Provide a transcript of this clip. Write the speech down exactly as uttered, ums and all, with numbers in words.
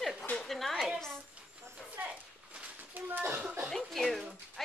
They're cool, they're nice. What's it say? Thank you.